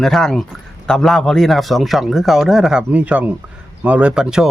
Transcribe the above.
ในทางตำล่าพอลี่นะครับสองช่องคือเก่าเด้อนะครับ มีช่องมารวยปันโช